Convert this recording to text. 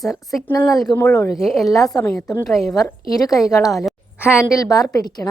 Signal നൽകുമ്പോൾ ഒഴികെ എല്ലാ സമയത്തും ഡ്രൈവർ ഇരു കൈകളാലും ഹാൻഡിൽ ബാർ പിടിക്കണം.